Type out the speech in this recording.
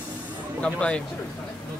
乾杯。